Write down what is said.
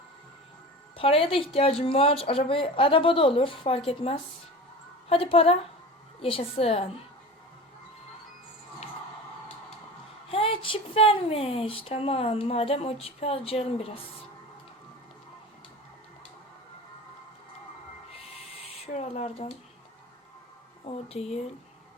Paraya da ihtiyacım var. Araba da olur. Fark etmez. Hadi para. Yaşasın. He, çip vermiş. Tamam. Madem o çipi harcayalım biraz. Şuralardan. O değil.